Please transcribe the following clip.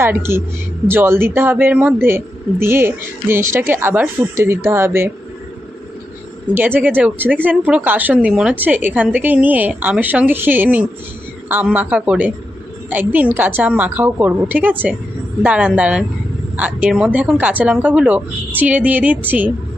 আর কি জল দিতে হবে এর মধ্যে, দিয়ে জিনিসটাকে আবার ফুটতে দিতে হবে। গেজে গেজে উঠছে, দেখেছেন? পুরো কাসন্দি মনে হচ্ছে এখান থেকেই নিয়ে আমের সঙ্গে খেয়ে নিই আম মাখা করে। একদিন কাঁচা আম মাখাও করবো, ঠিক আছে? দাঁড়ান দাঁড়ান, এর মধ্যে এখন কাঁচা লঙ্কাগুলো চিড়ে দিয়ে দিচ্ছি।